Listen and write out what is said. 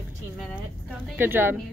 15 minutes. Good job.